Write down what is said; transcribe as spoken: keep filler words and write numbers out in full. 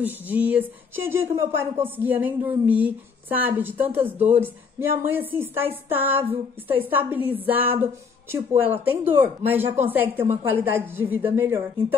Dias. Tinha dia que meu pai não conseguia nem dormir, sabe? De tantas dores. Minha mãe, assim, está estável, está estabilizado. Tipo, ela tem dor, mas já consegue ter uma qualidade de vida melhor. Então,